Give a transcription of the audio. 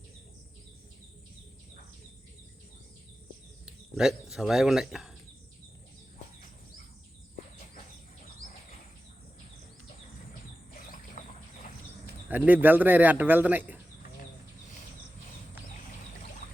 ఉన్నాయి, సవాయిగా ఉన్నాయి. అన్నీ వెళ్తున్నాయి రే, అట్ట వెళ్తున్నాయి.